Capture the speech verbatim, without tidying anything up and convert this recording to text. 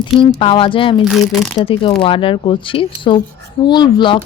Thing পাওয়া যায় আমি যে পেজটা থেকে অর্ডার করছি। So full blog.